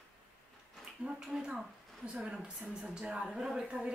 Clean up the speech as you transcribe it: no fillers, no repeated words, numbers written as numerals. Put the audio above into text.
Un'altra metà. Lo so che non possiamo esagerare, però per capire.